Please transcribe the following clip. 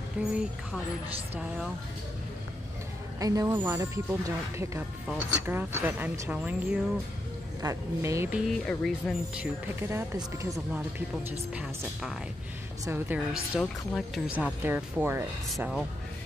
Very cottage style. I know a lot of people don't pick up Pfaltzgraff, but I'm telling you that maybe a reason to pick it up is because a lot of people just pass it by. So there are still collectors out there for it. So.